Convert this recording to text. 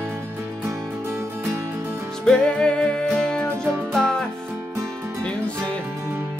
Spend your life in sin.